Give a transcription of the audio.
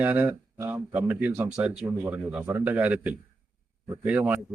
ഞാൻ ആ കമ്മിറ്റിയിൽ സംസാരിച്ചുകൊണ്ട് പറഞ്ഞു, റബ്ബറിന്റെ കാര്യത്തിൽ പ്രത്യേകമായിട്ടുള്ള.